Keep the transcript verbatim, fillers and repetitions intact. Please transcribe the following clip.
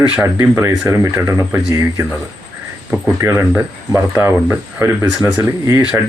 ഷഡ്ഡിയും ബ്രേസറും ഇട്ടിട്ടാണ് ഇപ്പോൾ ജീവിക്കുന്നത്. ഇപ്പോൾ കുട്ടികളുണ്ട്, ഭർത്താവുണ്ട്. അവർ ബിസിനസ്സിൽ ഈ ഷഡ്ഡി.